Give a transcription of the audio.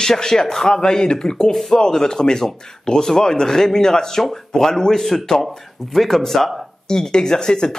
Cherchez à travailler depuis le confort de votre maison, de recevoir une rémunération pour allouer ce temps. Vous pouvez comme ça exercer cette